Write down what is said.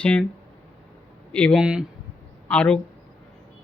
এবং আরও।